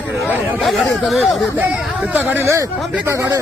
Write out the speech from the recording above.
ಗಾಡಿ ಎತ್ತ, ಗಾಡಿ ಎತ್ತ, ಎತ್ತ ಗಾಡಿ ಲೇ, ಎತ್ತ ಗಾಡಿ.